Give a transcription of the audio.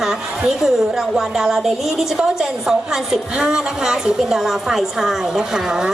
นี่คือรางวัลดาราเดลี่ดิจิตอลเจน 2015 นะคะศิลปินดาราฝ่ายชายนะคะ